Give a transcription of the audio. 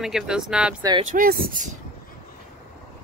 Gonna give those knobs there a twist.